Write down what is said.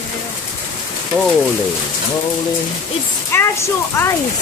Holy moly. It's actual ice.